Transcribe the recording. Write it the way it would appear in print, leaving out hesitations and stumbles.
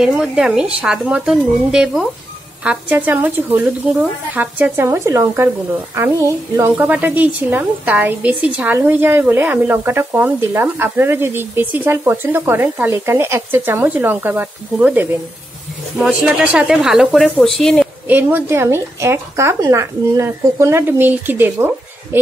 এর মধ্যে আমি স্বাদ মতো নুন দেব, হাফ চা চামচ হলুদ গুঁড়ো, হাফ চা চামচ লঙ্কার গুঁড়ো। আমি লঙ্কা বাটা দিয়েছিলাম, তাই বেশি ঝাল হয়ে যাবে বলে আমি লঙ্কাটা কম দিলাম। আপনারা যদি বেশি ঝাল পছন্দ করেন তাহলে এখানে 1 চা চামচ লঙ্কা গুঁড়ো দেবেন। মশলাটার সাথে ভালো করে কষিয়ে এর মধ্যে আমি 1 cup coconut milk দেব।